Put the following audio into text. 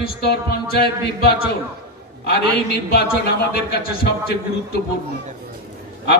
স্তর পঞ্চায়েত নির্বাচন, আর এই নির্বাচন আমাদের কাছে সবচেয়ে গুরুত্বপূর্ণ।